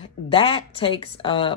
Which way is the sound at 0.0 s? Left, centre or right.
Centre.